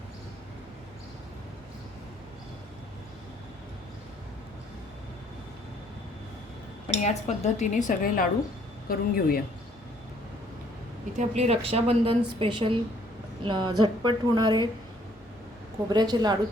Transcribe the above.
पण याच पद्धतीने सगळे लाडू करून घेऊया. इथे आपली रक्षाबंधन स्पेशल झटपट होणारे खोबऱ्याचे लाडू.